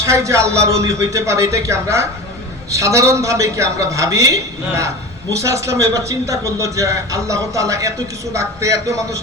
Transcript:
যে আল্লাহর ওলি হইতে পারে, এটা কি আমরা সাধারণভাবে কি আমরা ভাবি না? মুসা ইসলাম এবার চিন্তা করলো যে আল্লাহ তাআলা এত কিছু রাখতে, এত মানুষ।